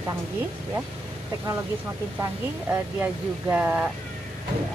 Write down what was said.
Canggih ya, teknologi semakin canggih, dia juga.